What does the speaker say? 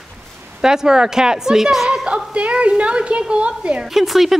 That's where our cat sleeps. What the heck, up there? You know we can't go up there. You can sleep in